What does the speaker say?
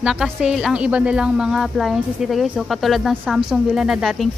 Naka-sale ang iba nilang mga appliances dito guys. So katulad ng Samsung nila na dating